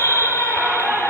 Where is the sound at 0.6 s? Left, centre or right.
Right.